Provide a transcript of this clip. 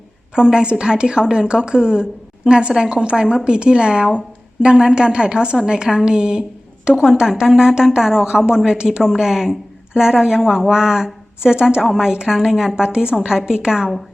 พรมแดงสุดท้ายที่เขาเดินก็คือ งานแสดงโคมไฟเมื่อปีที่แล้ว ดังนั้นการถ่ายทอดสดในครั้งนี้ ทุกคนต่างตั้งหน้าตั้งตารอเขาบนเวทีพรมแดง และเรายังหวังว่าเซียจ้านจะออกมาอีกครั้งในงานปาร์ตี้ส่งท้ายปีเก่า